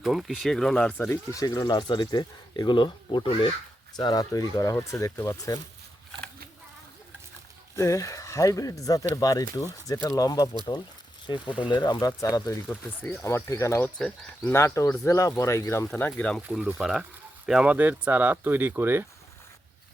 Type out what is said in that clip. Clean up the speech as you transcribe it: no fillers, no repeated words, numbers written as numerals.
কৃষি agro nursery, কৃষি agro নার্সারিতে এগুলো পটলের চারা তৈরি করা হচ্ছে, দেখতে পাচ্ছেন। হাইব্রিড জাতের বাড়িটু, যেটা লম্বা পটল, সেই পটলের আমরা চারা তৈরি করতেছি। আমার ঠিকানা হচ্ছে নাটোর জেলা, বড়াইগ্রাম থানা, গ্রাম কুন্ডুপাড়া। তো আমাদের চারা তৈরি করে।